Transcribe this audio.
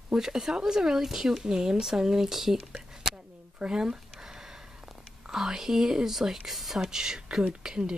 Which I thought was a really cute name, so I'm going to keep that name for him. Oh, he is like such good condition.